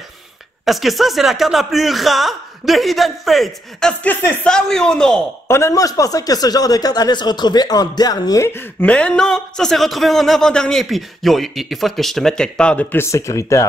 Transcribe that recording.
Est-ce que ça, c'est la carte la plus rare de Hidden Fates? Est-ce que c'est ça, oui ou non? Honnêtement, je pensais que ce genre de carte allait se retrouver en dernier, mais non, ça s'est retrouvé en avant-dernier. Et puis, yo, il faut que je te mette quelque part de plus sécuritaire.